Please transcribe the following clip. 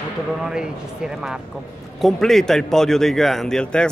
Avuto l'onore di gestire Marco. Completa il podio dei grandi, al terzo.